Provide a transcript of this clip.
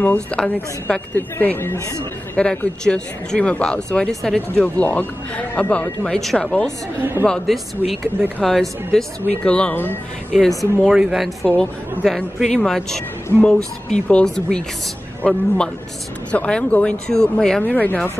Most unexpected things that I could just dream about. So I decided to do a vlog about my travels, about this week, because this week alone is more eventful than pretty much most people's weeks or months. So I am going to Miami right now.